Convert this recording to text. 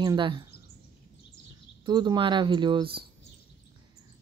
Linda. Tudo maravilhoso.